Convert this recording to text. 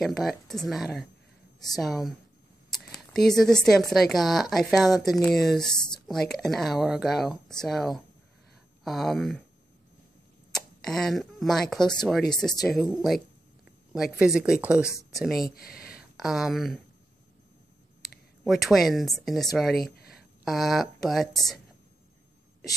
But it doesn't matter. So these are the stamps that I got. I found out the news like an hour ago. So, and my close sorority sister, who like physically close to me, we're twins in the sorority, but